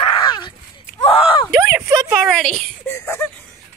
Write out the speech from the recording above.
Oh! Do your flip already.